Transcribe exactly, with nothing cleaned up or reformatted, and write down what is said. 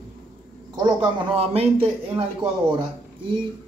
Colocamos nuevamente en la licuadora y